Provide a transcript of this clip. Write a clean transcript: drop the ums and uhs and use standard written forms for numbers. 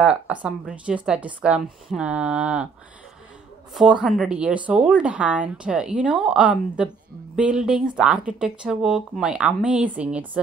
Some bridges that is 400 years old, and the buildings, the architecture work, my amazing. It's